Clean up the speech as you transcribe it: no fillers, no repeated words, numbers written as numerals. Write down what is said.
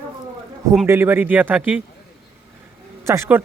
Home delivery দিয়ে থাকি। চাষ করতে।